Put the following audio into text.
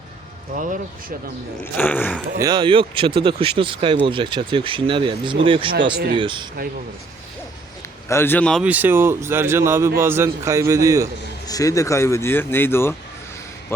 Dağlara kuş adam ya. Ya yok, çatıda kuş nasıl kaybolacak? Çatıya kuş iner ya. Biz buraya kuş bastırıyoruz. Kaybolur. Ercan abi ise o Ercan abi bazen kaybediyor. Şey de kaybediyor. Neydi o?